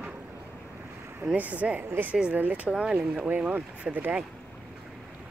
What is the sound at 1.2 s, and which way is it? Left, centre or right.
Speech, right.